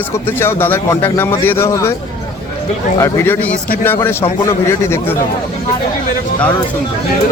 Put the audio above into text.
করতে চাও, দাদার কন্ট্যাক্ট নাম্বার দিয়ে দেওয়া হবে। আর ভিডিওটি স্কিপ না করে সম্পূর্ণ ভিডিওটি দেখতে থাকো। দারুণ সুন্দর।